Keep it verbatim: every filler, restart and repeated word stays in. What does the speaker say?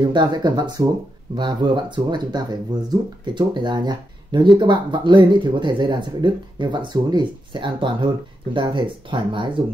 Chúng ta sẽ cần vặn xuống, và vừa vặn xuống là chúng ta phải vừa rút cái chốt này ra nha. Nếu như các bạn vặn lên ý thì có thể dây đàn sẽ bị đứt, nhưng vặn xuống thì sẽ an toàn hơn. Chúng ta có thể thoải mái dùng.